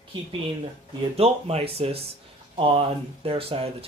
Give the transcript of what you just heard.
keeping the adult mysis on their side of the